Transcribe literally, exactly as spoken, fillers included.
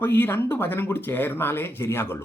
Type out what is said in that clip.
അപ്പോൾ ഈ രണ്ട് വചനം കൂടി ചേർന്നാലേ ശരിയാകുള്ളൂ.